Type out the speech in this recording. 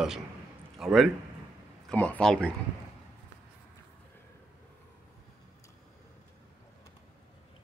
Y'all ready? Come on, follow me.